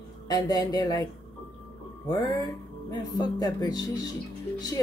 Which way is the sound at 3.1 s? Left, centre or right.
Centre.